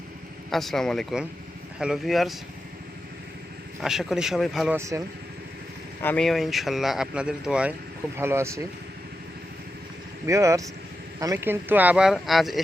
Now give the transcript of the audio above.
আসসালামু আলাইকুম। Hello viewers, আশা করি সবাই ভালো আছেন। আমিও ইনশাল্লাহ আপনাদের দোয়ায় খুব ভালো আছি। ভিউয়ার্স, আমি কিন্তু আবার আজ।